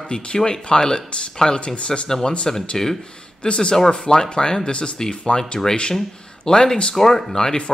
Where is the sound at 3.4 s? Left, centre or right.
Left.